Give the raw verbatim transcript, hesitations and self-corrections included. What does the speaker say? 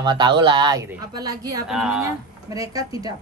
Tahu lah gitu ya. Apalagi apa Ah. namanya? Mereka tidak.